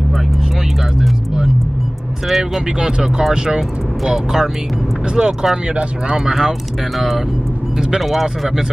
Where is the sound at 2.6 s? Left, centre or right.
Right.